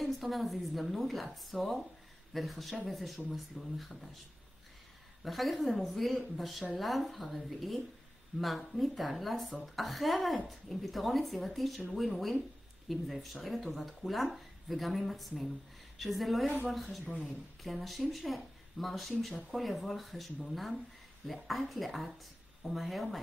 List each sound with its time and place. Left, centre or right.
0.0 s speech: centre
5.2 s speech: centre